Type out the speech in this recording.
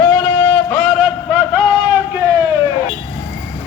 Bharat Mata.